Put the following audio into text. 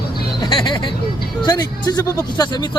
샤니, 치즈뽀뽀 기차 재밌어?